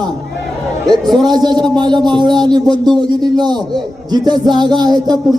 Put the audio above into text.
स्वराज्याच्या माझ्या मावळ्या आणि बंधू भगिनींनो, जिथे जागा आहे त्या पुढच्या.